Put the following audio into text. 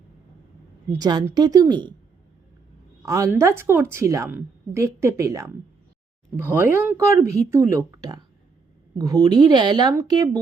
জানতে তুমি? আন্দাজ করছিলাম, দেখতে পেলাম। ভয়ঙ্কর ভীতু লোকটা। ঘড়ির অ্যালার্মকে।